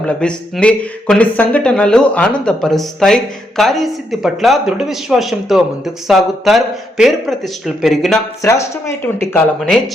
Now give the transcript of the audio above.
లభిస్తుంది. కొన్ని సంఘటనలు ఆనందపరుస్తాయి. కార్యసిద్ధి పట్ల దృఢ విశ్వాసంతో ముందుకు సాగుతారు. పేరు ప్రతిష్టలు పెరిగిన శ్రేష్టమైనటువంటి కాలమనే.